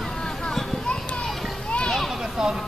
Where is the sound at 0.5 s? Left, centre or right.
Centre.